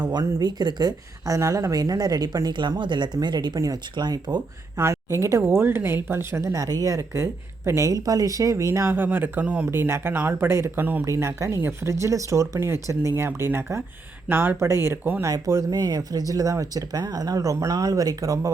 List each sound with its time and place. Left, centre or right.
0.1 s speech: right
3.9 s speech: right
4.8 s speech: right
8.0 s speech: right; by 9.6 s centre
9.7 s speech: right
11.0 s speech: right
15.2 s speech: right